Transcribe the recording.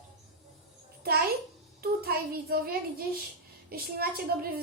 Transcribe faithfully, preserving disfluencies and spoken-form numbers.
Tutaj, tutaj widzowie, gdzieś, jeśli macie dobry.